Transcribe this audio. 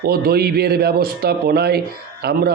ও দৈবের ব্যবস্থাপনায় আমরা।